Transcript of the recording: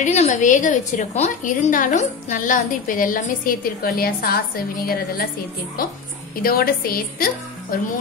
நம்ம வேக வச்சிருக்கோம். இருந்தாலும் நல்லா வந்து இப்போ இதெல்லாமே சேர்த்திருக்கோம் இல்லையா, சாஸு வினிகர் அதெல்லாம் சேர்த்திருக்கோம். இதோட சேர்த்து ஒரு 3